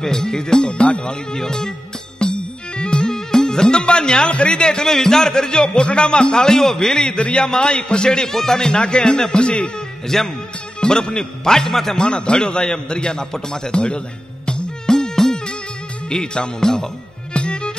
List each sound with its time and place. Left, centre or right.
0.0 s speech: centre
2.1 s music: left
7.2 s a man's voice: left
10.0 s speech: centre
10.8 s speech: left
12.0 s a man's voice: left
17.3 s music: left